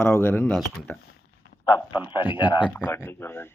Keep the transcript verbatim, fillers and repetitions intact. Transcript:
గారని రాసుకుంటా. తప్పనిసరిగా రాసుకోండి గురూజీ.